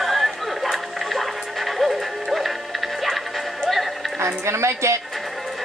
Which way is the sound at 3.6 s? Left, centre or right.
Centre.